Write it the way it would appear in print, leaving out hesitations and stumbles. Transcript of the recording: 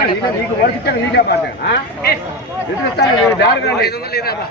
నీకు వరుస నీకే పాడతానా? ఎదురుస్తాను. 500.